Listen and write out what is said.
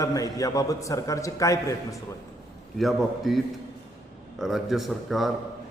नाहीत, याबाबत सरकारचे काय प्रयत्न सुरू आहेत? या बाबतीत राज्य सरकार.